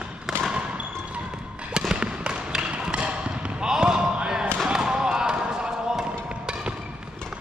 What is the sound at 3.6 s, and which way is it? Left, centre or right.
Basketball bounce, centre.